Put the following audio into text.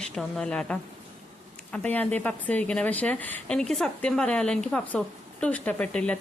ഇഷ്ടമൊന്നുമല്ല കേട്ടോ. അപ്പം ഞാൻ ദേ പപ്സ് കഴിക്കണേ. പക്ഷേ എനിക്ക് സത്യം പറയാമല്ലോ, എനിക്ക് പപ്സ് ഒട്ടും ഇഷ്ടപ്പെട്ടില്ല.